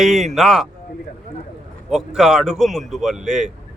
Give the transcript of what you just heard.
అయినా ఒక్క అడుగు ముందు వల్లే.